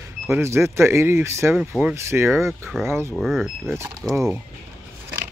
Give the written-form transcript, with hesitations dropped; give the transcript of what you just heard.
What is it? The 87 Ford Sierra Cosworth. Let's go.